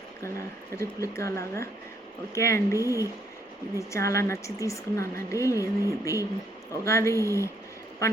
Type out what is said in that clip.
Replica లాగా. Okay అండి, ఇది చాలా నచ్చి తీసుకున్నానండి. ఇది ఉగాది.